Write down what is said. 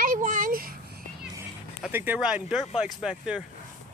I won. I think they're riding dirt bikes back there.